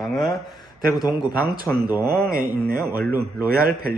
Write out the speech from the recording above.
방은 대구 동구 방촌동에 있는 원룸 로얄.